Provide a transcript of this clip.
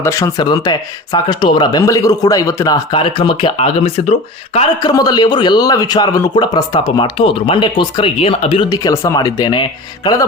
ದರ್ಶನ್ ಸೇರಿದಂತೆ ಸಾಕಷ್ಟು ಅವರ ಬೆಂಬಲಿಗರು ಕೂಡ ಇವತ್ತಿನ ಕಾರ್ಯಕ್ರಮಕ್ಕೆ ಆಗಮಿಸಿದ್ರು. ಕಾರ್ಯಕ್ರಮದಲ್ಲಿ ಅವರು ಎಲ್ಲ ವಿಚಾರವನ್ನು ಕೂಡ ಪ್ರಸ್ತಾಪ ಮಾಡ್ತಾ ಹೋದ್ರು. ಮಂಡ್ಯಕ್ಕೋಸ್ಕರ ಏನು ಅಭಿವೃದ್ಧಿ ಕೆಲಸ ಮಾಡಿದ್ದೇನೆ, ಕಳೆದ